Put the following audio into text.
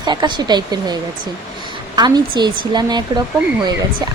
ফ্যাকাশে টাইপের হয়ে গেছে। আমি চেয়েছিলাম একরকম, হয়ে গেছে।